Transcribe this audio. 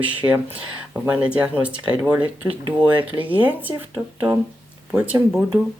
Ще в мене діагностика і двоє клієнтів, тобто потім буду.